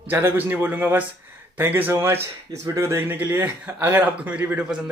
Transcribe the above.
ज़्यादा कुछ नहीं बोलूँगा, बस thank you so much इस वीडियो को देखने के लिए। अगर आपको मेरी वीडियो पसंद